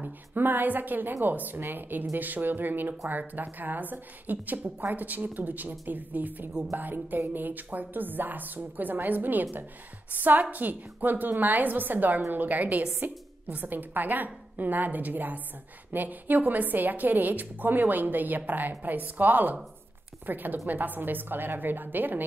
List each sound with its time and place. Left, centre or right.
0.0 s a woman's voice: right